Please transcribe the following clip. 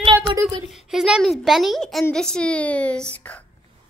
His name is Benny, and this is.